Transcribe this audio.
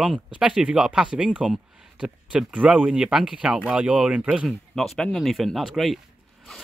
Wrong, especially if you've got a passive income to grow in your bank account while you're in prison, not spending anything. That's great.